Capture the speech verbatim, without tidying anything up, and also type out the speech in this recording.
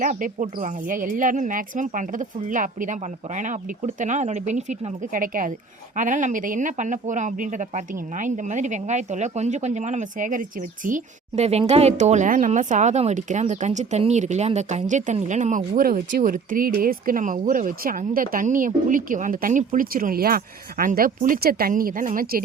அப்படியே போட்டுருவாங்க இல்லையா? எல்லாருமே மேக்ஸிமம் பண்ணுறது ஃபுல்லாக அப்படி தான் பண்ண போகிறோம். ஏன்னா அப்படி கொடுத்தனா அதனோட பெனிஃபிட் நமக்கு கிடைக்காது. அதனால் நம்ம இதை என்ன பண்ண போகிறோம் அப்படின்றத பார்த்தீங்கன்னா, இந்த மாதிரி வெங்காயத்தோலை கொஞ்சம் கொஞ்சமாக நம்ம சேகரித்து வச்சு, இந்த வெங்காயத்தோலை நம்ம சாதம் வடிக்கிற அந்த கஞ்சி தண்ணி இருக்கு இல்லையா, அந்த கஞ்சி தண்ணியில் நம்ம ஊற வச்சு ஒரு த்ரீ டேஸ்க்கு நம்ம ஊற வச்சு அந்த தண்ணியை புளிக்கும், அந்த தண்ணி புளிச்சிரும் இல்லையா, அந்த புளிச்ச தண்ணியை தான் நம்ம செடி.